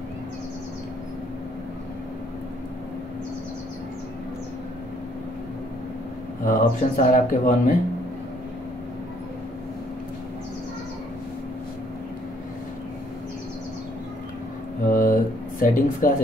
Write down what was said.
Option आ रहा है आपके फ़ोन में। सेटिंग्स का।